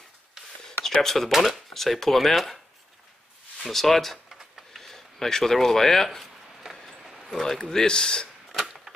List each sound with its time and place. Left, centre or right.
1.0 s speech: centre
3.6 s speech: centre
4.3 s tick-tock: centre
4.8 s speech: centre
6.9 s a sound: centre
7.4 s speech: centre
8.5 s a sound: centre